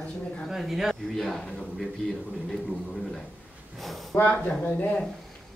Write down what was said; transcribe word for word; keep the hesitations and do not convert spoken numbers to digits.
ใช่ไหมครับ ใช่ทีเนี้ย พี่วิทยานะครับผมเรียกพี่นะคนอื่นเรียกลุงก็ไม่เป็นไรนะครับ ว่าอย่างไรแน่